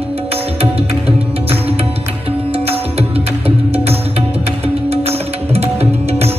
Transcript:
(no speech)